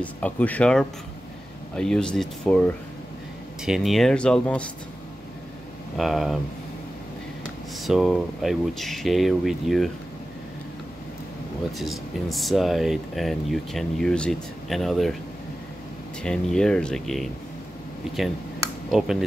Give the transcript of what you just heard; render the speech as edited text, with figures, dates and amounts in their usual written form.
Is AccuSharp. I used it for 10 years almost. So I would share with you what is inside, and you can use it another 10 years again. You can open